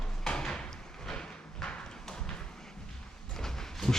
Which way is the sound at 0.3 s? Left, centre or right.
Left.